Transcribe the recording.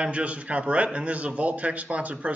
I'm Joseph Comparet, and this is a Vaultek sponsored